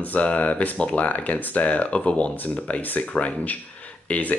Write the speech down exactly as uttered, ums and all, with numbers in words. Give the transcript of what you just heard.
Uh, this model out against their other ones in the basic range is it